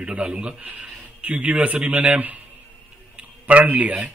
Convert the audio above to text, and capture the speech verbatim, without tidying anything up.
Video डालूंगा, क्योंकि वैसे भी मैंने प्रण लिया है।